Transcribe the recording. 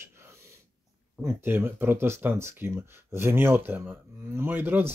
Tym protestanckim wymiotem. Moi drodzy,